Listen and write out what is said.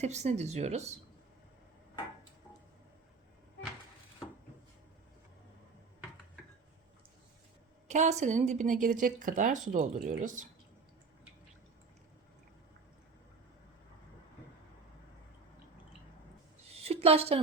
Tepsisine diziyoruz. Kasenin dibine gelecek kadar su dolduruyoruz. Sütlaçlarımızı